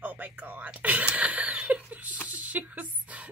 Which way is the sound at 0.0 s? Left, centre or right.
Right.